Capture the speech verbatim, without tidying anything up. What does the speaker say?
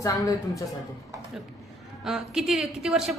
चांगलं आहे तुमच्यासाठी. ओके. अ, किती किती वर्ष?